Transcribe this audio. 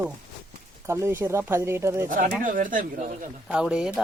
కళ్ళు చూసిర్రా, 10 లీటర్లు తెచ్చుకున్నాం. తాగుడే.